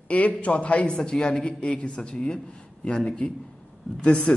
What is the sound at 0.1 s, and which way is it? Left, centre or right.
A man's voice, left.